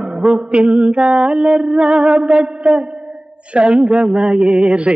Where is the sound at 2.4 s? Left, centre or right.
Centre.